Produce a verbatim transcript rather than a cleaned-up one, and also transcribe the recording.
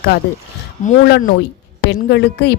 இருக்காது. மூல நோய் பெண்களுக்கு.